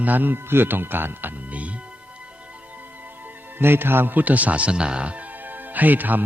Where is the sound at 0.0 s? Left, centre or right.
Right.